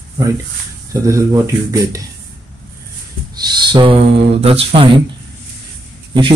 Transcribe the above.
Right, so this is what you get. So that's fine. If you